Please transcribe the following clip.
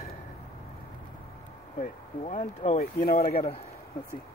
Wait, one, oh wait, you know what, I gotta, let's see.